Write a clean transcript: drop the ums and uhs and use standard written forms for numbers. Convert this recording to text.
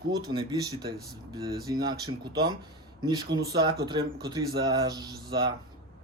Кут, вони більші та з інакшим кутом, ніж конуса, котрі за.